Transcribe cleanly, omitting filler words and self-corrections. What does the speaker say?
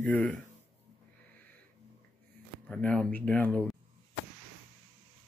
Good. Right now I'm just downloading.